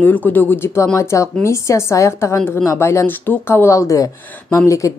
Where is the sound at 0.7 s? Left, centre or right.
Left.